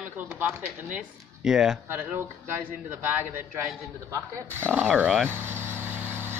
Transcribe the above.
Chemical, the bucket and this. Yeah. But it all goes into the bag and then drains into the bucket. All right.